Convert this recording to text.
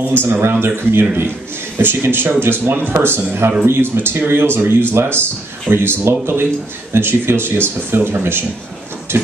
Homes and around their community. If she can show just one person how to reuse materials or use less or use locally, then she feels she has fulfilled her mission. To